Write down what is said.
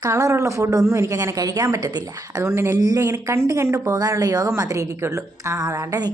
കളറുള്ള ഫുഡൊന്നും എനിക്കങ്ങനെ കഴിക്കാൻ പറ്റത്തില്ല. അതുകൊണ്ട് തന്നെ എല്ലാം ഇങ്ങനെ കണ്ട് കണ്ട് പോകാനുള്ള യോഗം മാത്രമേ എനിക്കുള്ളൂ. അതാണ്ട്.